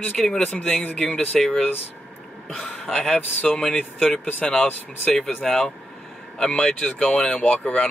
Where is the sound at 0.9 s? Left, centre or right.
Centre.